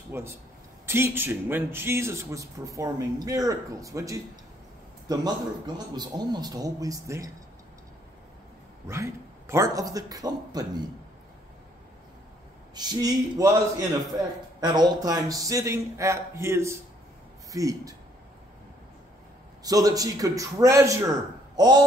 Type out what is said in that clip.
Was teaching, when Jesus was performing miracles, the Mother of God was almost always there, right? Part of the company. She was, in effect, at all times sitting at his feet so that she could treasure all